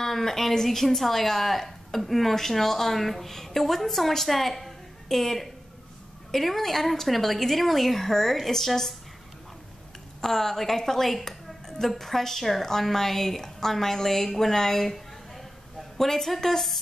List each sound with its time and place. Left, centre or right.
0.0 s speech: centre
10.2 s speech: centre